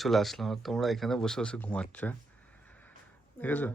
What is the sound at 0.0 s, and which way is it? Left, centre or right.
Speech, centre.